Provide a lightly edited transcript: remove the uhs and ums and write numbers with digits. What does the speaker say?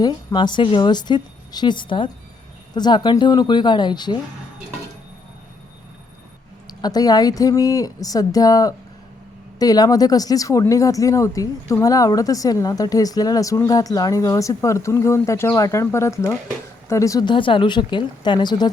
मासे व्यवस्थित शिजतात. तर झाकण ठेवून उकळी काढायची. आता या इथे मी सध्या तेलामध्ये कसलीच फोडणी घातली नव्हती. तुम्हाला आवडत असेल ना तर ठेचलेला लसूण घातला आणि व्यवस्थित परतून घेऊन त्याच्या वाटण परतलं तरीसुद्धा चालू शकेल, त्यानेसुद्धा.